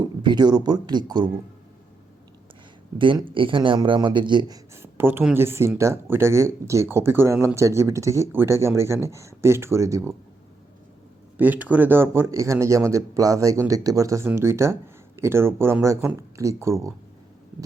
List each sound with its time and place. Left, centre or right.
0.0 s speech: centre
3.0 s speech: right
11.3 s speech: centre